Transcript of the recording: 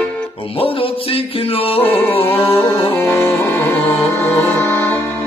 O motociklo.